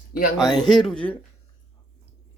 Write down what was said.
이 양념 아니 해루질.